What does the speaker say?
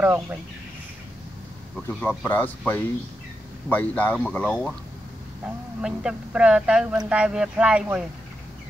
រងវិញ ព្រោះខ្ញុំធ្លាប់ប្រើស្ពៃ3ដើម1គីឡូ ហ្នឹងមិញទៅប្រើទៅប៉ុន្តែវាប្លែកមួយ។